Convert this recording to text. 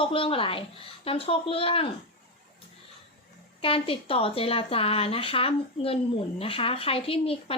คเรื่องอะไรนำโชคเรื่อง การติดต่อเจรจานะคะ เงินหมุนนะคะ ใครที่มีปัญ